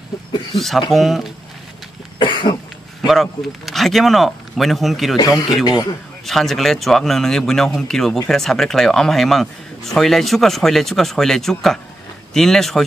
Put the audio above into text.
Sapung borok haikhe mano buino humki rwo, domki rwo, sanja khlai chuak nwng nwngwi buino humki rwo, buphera sapre khlaio, amo hai mang soilai chuka, soilai chuka, soilai chuka. Tinle soi.